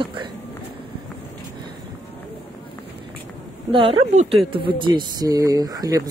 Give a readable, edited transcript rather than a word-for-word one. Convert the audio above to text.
Да, работает в Одессе хлеб.